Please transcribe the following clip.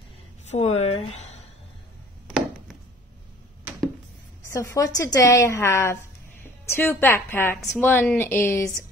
So for today I have two backpacks. One is